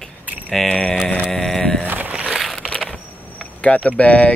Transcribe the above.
And got the bag.